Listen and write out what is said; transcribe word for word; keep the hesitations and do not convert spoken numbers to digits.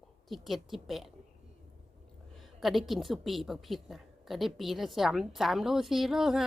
ที่เจ็ดที่แปด ก็ได้กินสุปีบักพริกนะก็ได้ปีละสามสามโลสี่โลห้า